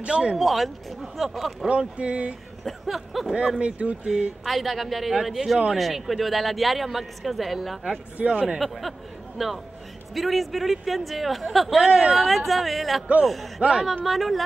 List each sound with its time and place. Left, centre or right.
0.0 s speech: right
0.4 s a man's voice: centre
1.7 s speech: right
2.6 s a man's voice: centre
3.5 s speech: right
4.5 s a man's voice: centre
5.8 s a man's voice: centre
8.2 s speech: right
8.5 s a man's voice: centre
11.9 s speech: right
12.2 s a man's voice: centre
13.6 s speech: right
14.0 s a man's voice: centre